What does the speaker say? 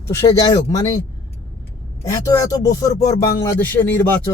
তো সে যাই হোক, মানে এত এত বছর পর বাংলাদেশে নির্বাচন।